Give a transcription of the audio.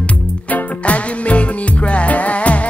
And you made me cry.